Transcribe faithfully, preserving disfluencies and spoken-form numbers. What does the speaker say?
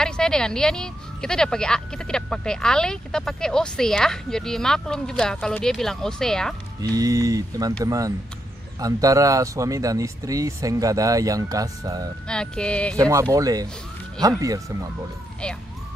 Saya dengan dia nih, kita tidak pakai kita tidak pakai ale, kita pakai ose ya. Jadi maklum juga kalau dia bilang ose ya. Ih, teman-teman, antara suami dan istri seng ada yang kasar. Oke. Semua boleh. Iya. Hampir semua boleh. Iya.